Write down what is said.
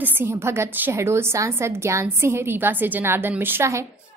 सिंह भगत, शहडोल सांसद ज्ञान सिंह, रीवा से जनार्दन मिश्रा है।